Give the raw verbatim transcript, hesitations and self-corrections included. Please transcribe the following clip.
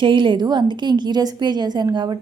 చేయలేదు. అందుకే ఇంక ఈ రెసిపీ చేశాను కాబట్టి.